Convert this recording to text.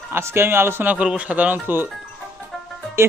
আজকে আমি আলোচনা করব সাধারণত।